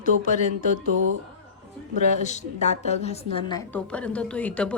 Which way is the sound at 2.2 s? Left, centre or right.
Left.